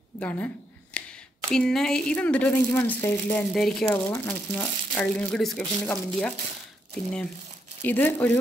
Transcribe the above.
ഇതാണ്. പിന്നെ ഇതെന്തിട്ടെന്ന് എനിക്ക് മനസ്സിലായിട്ടില്ല, എന്തായിരിക്കാവോ. നമുക്ക് നിങ്ങൾക്ക് ഡിസ്ക്രിപ്ഷനിൽ കമൻറ്റ് ചെയ്യാം. പിന്നെ ഇത് ഒരു